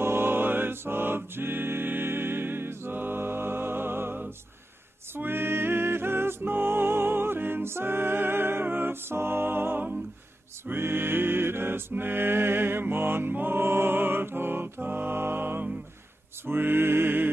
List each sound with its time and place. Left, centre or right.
0.0 s music: right